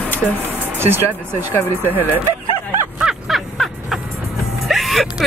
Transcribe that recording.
So she's driving, so she can't really say hello.